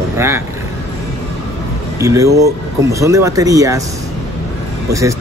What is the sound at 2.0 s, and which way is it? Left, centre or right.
Speech, centre.